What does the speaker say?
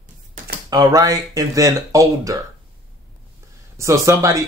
All right, and then older. So somebody